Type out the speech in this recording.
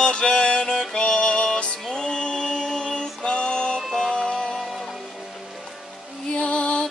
Mařenko smutná ta.